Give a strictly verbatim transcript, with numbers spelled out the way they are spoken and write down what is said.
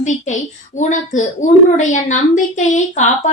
நம்பிக்கை உனக்கு உன்னுடைய நம்பிக்கையை காப்பா.